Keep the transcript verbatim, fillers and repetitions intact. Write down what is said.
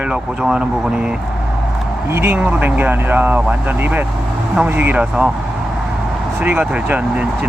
고정하는 부분이 이링으로 된 게 아니라 완전 리벳 형식이라서 수리가 될지 안 될지.